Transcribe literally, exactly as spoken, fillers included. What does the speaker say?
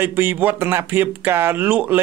ពីវឌ្ឍនភាពការលក់។